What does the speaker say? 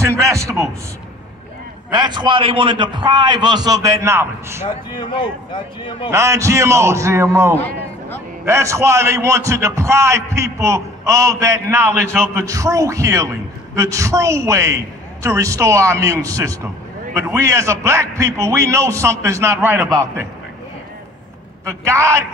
And vegetables. That's why they want to deprive us of that knowledge. Not GMO. Not GMO. Non-GMO. No GMO. That's why they want to deprive people of that knowledge of the true healing, the true way to restore our immune system. But we as a black people, we know something's not right about that. The God